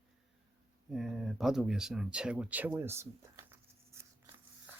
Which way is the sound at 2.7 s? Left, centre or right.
Centre.